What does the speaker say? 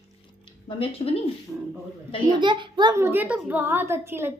Mummy अच्छी बनी? बहुत। मुझे तो बहुत अच्छी लगती।